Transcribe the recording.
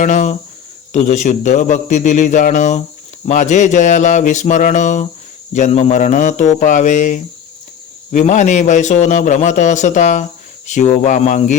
तुझ शुद्ध भक्ती दिली जाण, माझे जयाला विस्मरण, जन्म मरण तो पावे. विमानी बैसोन भ्रमत असता, शिव वामांगी.